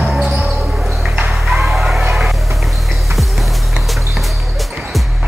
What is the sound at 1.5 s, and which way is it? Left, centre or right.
Music, centre.